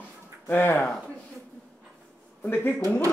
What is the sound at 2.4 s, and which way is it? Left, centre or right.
Speech, left.